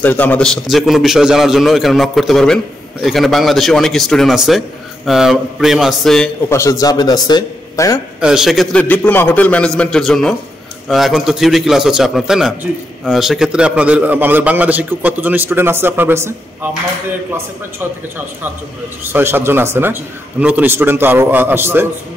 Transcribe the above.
বিস্তারিত আমাদের সাথে যে কোনো বিষয় জানার জন্য এখানে নক করতে পারবেন। এখানে বাংলাদেশে অনেক স্টুডেন্ট আছে, প্রেম আছে, ওপাশে জাবেদ আছে, তাই না? সেক্ষেত্রে ডিপ্লোমা হোটেল ম্যানেজমেন্টের জন্য এখন তো থিওরি ক্লাস হচ্ছে আপনার, তাই না? সেক্ষেত্রে আমাদের বাংলাদেশে কতজন স্টুডেন্ট আছে আপনার কাছে? আমাদের ক্লাসে প্রায় 6 থেকে 7 জন রয়েছে। 6-7 জন আছে না? নতুন স্টুডেন্ট তো আরো আসছে।